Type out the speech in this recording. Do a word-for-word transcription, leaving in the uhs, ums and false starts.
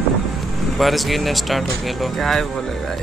बारिश गिरना स्टार्ट हो गया। लो क्या है बोलेगा।